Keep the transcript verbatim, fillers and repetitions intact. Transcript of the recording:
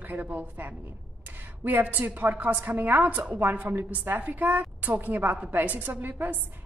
Incredible family. We have two podcasts coming out, one from Lupus South Africa, talking about the basics of lupus,